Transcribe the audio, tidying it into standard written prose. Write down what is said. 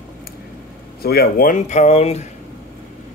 So we got 1 pound.